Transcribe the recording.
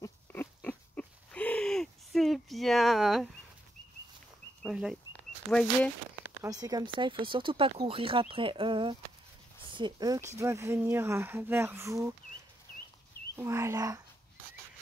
C'est bien. Voilà. Vous voyez, quand c'est comme ça, il faut surtout pas courir après eux. C'est eux qui doivent venir vers vous. Voilà.